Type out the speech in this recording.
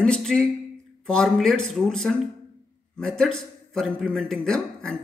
Ministry formulates rules and methods for implementing them and